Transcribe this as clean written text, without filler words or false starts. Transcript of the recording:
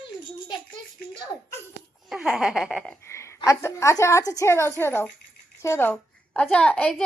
তুমি দেখতে সুন্দর। আচ্ছা আচ্ছা আচ্ছা, ছেড়ে দাও, ছেড়ে দাও, ছেড়ে দাও। আচ্ছা, এই যে।